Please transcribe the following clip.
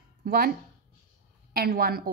1 and 1.